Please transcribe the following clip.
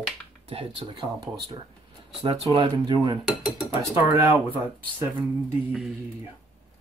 To head to the composter. So that's what I've been doing. I started out with a 70.